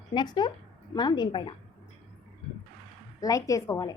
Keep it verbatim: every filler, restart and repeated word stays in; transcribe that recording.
Next మనం దీనిపైన like చేసుకోవాలి.